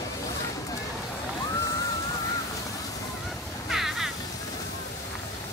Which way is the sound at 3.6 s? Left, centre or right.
Centre.